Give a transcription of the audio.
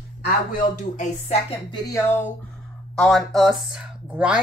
I will do a second video on us grinding.